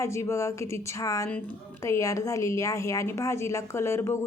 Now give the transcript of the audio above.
भाजी बघा किती छान तयार झालेली आहे आणि भाजीला कलर बघून.